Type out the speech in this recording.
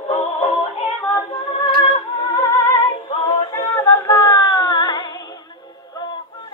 Go Emmeline, go down the line. Go.